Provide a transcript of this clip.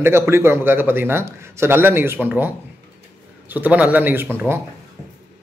வெண்டைக்காய் புளி குழம்புக்காக பார்த்தீங்கன்னா ஸோ நல்லெண்ணெய் யூஸ் பண்ணுறோம். சுத்தமாக நல்லெண்ணெய் யூஸ் பண்ணுறோம்.